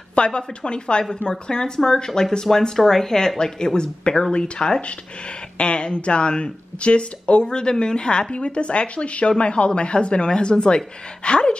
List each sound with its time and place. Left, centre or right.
0.1 s speech: left